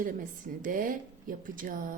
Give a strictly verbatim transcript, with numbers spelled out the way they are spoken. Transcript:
İncelemesini de yapacağız.